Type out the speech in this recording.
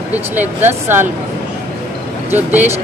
पिछले 10 साल जो देश।